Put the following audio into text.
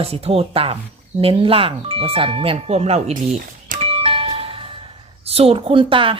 สิโทรตาม เน้นล่างว่าสั่นแม่นความเล่าอีหลี สูตรคุณตา